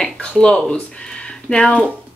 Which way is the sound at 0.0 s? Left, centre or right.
Centre.